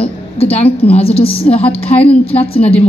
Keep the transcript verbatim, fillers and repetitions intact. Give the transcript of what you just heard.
Gedanken. Also das hat keinen Platz in der Demokratie.